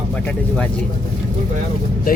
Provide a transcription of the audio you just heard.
बटाट्याची भाजी.